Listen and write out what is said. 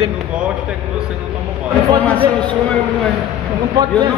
Não gosta é que você não toma banho. Informação sua, mas não é. Não pode dizer.